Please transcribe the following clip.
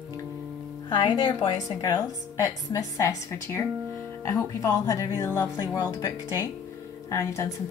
Hi there, boys and girls. It's Miss Cessford here. I hope you've all had a really lovely World Book Day and you've done some